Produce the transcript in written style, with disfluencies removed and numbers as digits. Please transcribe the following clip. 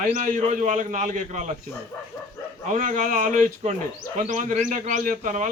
అయినా ఈరోజు వాళ్ళకి 4 ఎకరాలు వచ్చింది. అవునా కాదా ఆలోచించుకోండి. కొంతమంది 2 ఎకరాలు చేస్తారు.